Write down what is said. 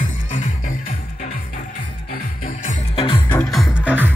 (no speech)